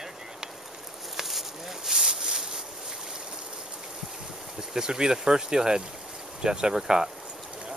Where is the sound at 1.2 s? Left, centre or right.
Centre.